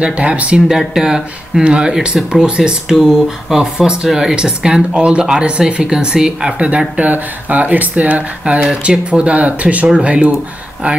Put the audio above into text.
That have seen that it's a process to first it's scanned all the RSI frequency. After that it's check for the threshold value.